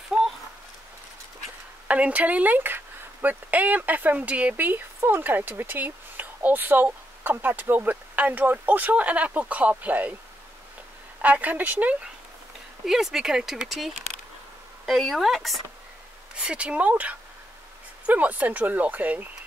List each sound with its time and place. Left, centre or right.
0.1 s a sound: centre
1.9 s speech: right
11.1 s speech: right
12.8 s speech: centre
16.3 s speech: centre